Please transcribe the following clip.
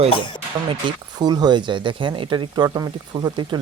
হয়ে যায়, অটোমেটিক ফুল হয়ে যায়। দেখেন এটার একটু অটোমেটিক ফুল হতে একটু।